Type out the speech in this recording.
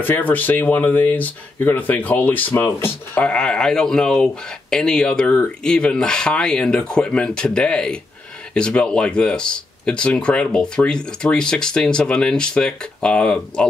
If you ever see one of these, you're going to think, holy smokes. I don't know any other even high-end equipment today is built like this. It's incredible. 3/16 of an inch thick, a